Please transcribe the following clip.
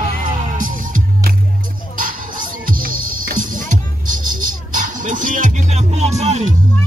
Make sure y'all get that full body.